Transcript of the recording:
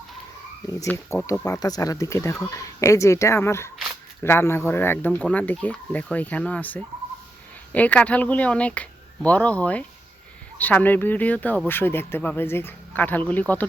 এই যে কত পাতা চারিদিকে দেখো। এই যে এটা আমার রান্নাঘরের একদম কোনার দিকে দেখো, এখানেও আছে। এই কাঁঠালগুলি অনেক বড় হয়, সামনের ভিডিওতে অবশ্যই দেখতে পাবে যে কাঁঠালগুলি কত।